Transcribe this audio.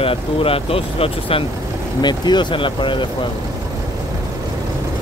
Literatura, todos sus gauchos están metidos en la pared de fuego.